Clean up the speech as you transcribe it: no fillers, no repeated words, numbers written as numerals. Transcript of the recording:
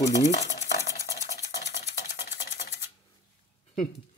Pulinhos.